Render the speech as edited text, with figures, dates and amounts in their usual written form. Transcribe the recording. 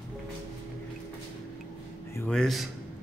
Hey, Wiz.